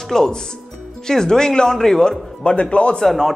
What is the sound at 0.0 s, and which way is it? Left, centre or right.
A man's voice, centre.